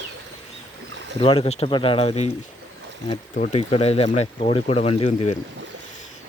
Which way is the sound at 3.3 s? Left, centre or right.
Left.